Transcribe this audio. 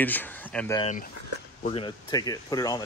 And then we're gonna take it, put it on the